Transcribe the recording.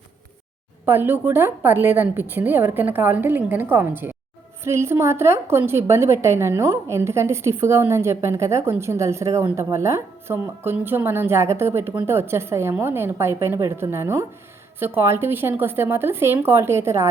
పళ్ళు కూడా పర్లేదు అనిపించింది. ఎవరికైనా కావాలంటే లింక్ అని కామెంట్ చేయండి. ఫ్రిల్స్ మాత్రం కొంచెం ఇబ్బంది పెట్టాయి నన్ను, ఎందుకంటే స్టిఫ్గా ఉందని చెప్పాను కదా, కొంచెం దలసరిగా ఉండటం వల్ల. సో కొంచెం మనం జాగ్రత్తగా పెట్టుకుంటే వచ్చేస్తాయేమో, నేను పై పైన పెడుతున్నాను. సో క్వాలిటీ విషయానికి వస్తే మాత్రం సేమ్ క్వాలిటీ అయితే రాలేదు.